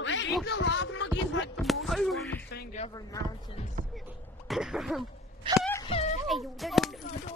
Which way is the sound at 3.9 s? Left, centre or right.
Centre.